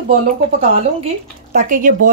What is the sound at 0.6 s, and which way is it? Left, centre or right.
Speech, right.